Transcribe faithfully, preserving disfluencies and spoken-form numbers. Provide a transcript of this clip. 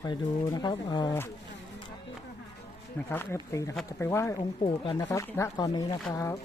ไปดูนะครับเอ่อ นะครับ FC นะครับจะไปไหว้องค์ปู่กันนะครับณตอนนี้นะครับ